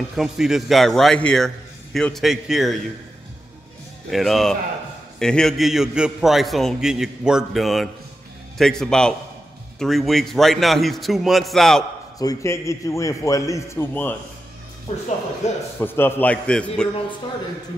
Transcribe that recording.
Come see this guy right here. He'll take care of you. And he'll give you a good price on getting your work done. Takes about 3 weeks. Right now he's 2 months out, so he can't get you in for at least 2 months. For stuff like this. For stuff like this. But don't start in 2